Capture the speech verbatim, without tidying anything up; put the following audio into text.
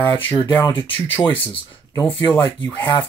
You're down to two choices. Don't feel like you have